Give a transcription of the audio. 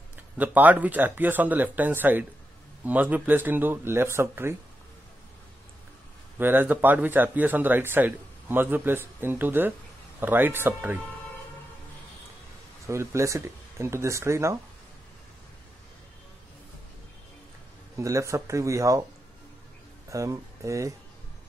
The part which appears on the left hand side must be placed into left subtree, whereas the part which appears on the right side must be placed into the right subtree. So we'll place it into this tree now. In the left subtree we have M, A,